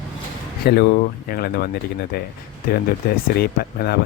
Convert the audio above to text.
Hello, ഞങ്ങളിന്ന് വന്നിരിക്കുന്നത് തിരുവനന്തപുരത്തെ ശ്രീ പത്മനാഭ.